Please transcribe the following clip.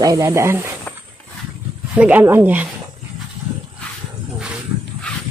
Tayo dadaan. Nag-ano yan.